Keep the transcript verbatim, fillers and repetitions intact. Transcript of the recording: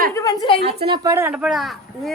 മനസ്സിലായി. അച്ഛനപ്പാട് കണ്ടപ്പോഴാ.